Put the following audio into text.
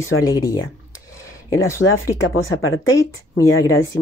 Su alegría. En la Sudáfrica post-apartheid, mi agradecimiento.